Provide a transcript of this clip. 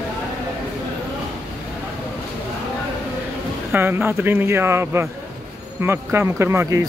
नाज़रीन, ये आप मक्का मुकर्रमा की।